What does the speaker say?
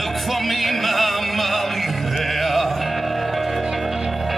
Look for me, my Molly there.